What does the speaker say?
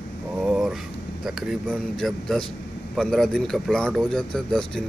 और तकरीबन जब 10-15 दिन का प्लांट हो जाता है, 10 दिन।